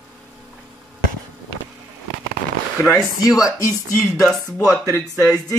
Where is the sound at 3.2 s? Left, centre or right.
Left.